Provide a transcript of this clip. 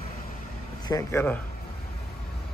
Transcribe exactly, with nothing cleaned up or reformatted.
I can't get a